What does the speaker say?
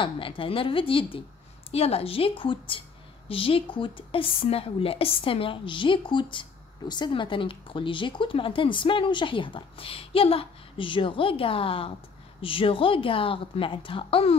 معناتها نرفد يدي. يلا j'écoute، j'écoute اسمع ولا استمع. J'écoute، الأستاذ مثلا يقول لي j'écoute معناتها نسمع له واش راح يهضر. يلا je regarde، je regarde معناتها.